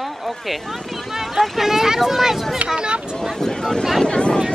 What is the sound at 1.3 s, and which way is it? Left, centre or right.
Speech, centre.